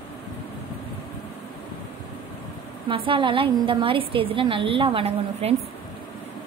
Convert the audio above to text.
மசாலாலாம் இந்த மாதிரி ஸ்டேஜில் நல்லா வணங்கணும் ஃப்ரெண்ட்ஸ்.